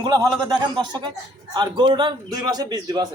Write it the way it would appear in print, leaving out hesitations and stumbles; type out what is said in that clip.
গুলো ভালো করে দেখেন দর্শকে। আর গরুটার 2 মাসে বীজ দিবা আছে।